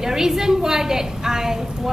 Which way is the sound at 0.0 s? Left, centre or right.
Centre.